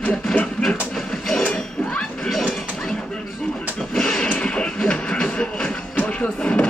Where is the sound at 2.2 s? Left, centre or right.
Centre.